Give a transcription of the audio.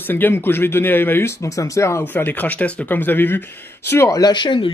Game que je vais donner à Emmaüs, donc ça me sert à vous faire des crash tests comme vous avez vu sur la chaîne.